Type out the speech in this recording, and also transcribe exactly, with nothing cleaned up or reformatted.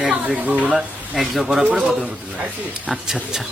এক যে গরুগুলা এক জোড়া করার পরে প্রথমে করতে পারে। আচ্ছা আচ্ছা।